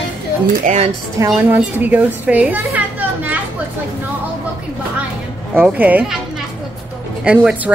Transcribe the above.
And Talon wants to be Ghostface. He's gonna have the mask what's like not all broken, but I am. Okay. So have the mask what's broken. And what's